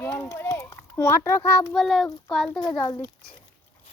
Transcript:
Motor খারাপ বলে call থেকে জল দিচ্ছে।